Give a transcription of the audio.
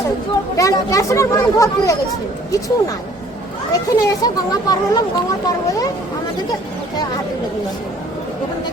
150টার মতন ঘর পুড়ে গেছে, কিছু নাই। এখানে এসে গঙ্গা পার হলাম, গঙ্গা পার হয়ে আমাদেরকে হাত তুলে দিয়েছে ওখান থেকে।